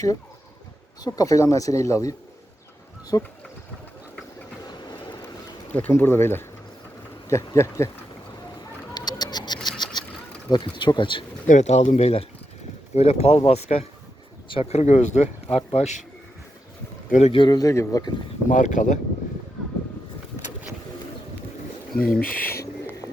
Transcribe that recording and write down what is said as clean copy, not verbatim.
Yok. Sok kafayı lan, ben seni elle alayım. Sok. Bakın burada beyler. Gel gel gel. Bakın çok aç. Evet, aldım beyler. Böyle pal baska, çakır gözlü, akbaş. Böyle görüldüğü gibi bakın markalı. Neymiş?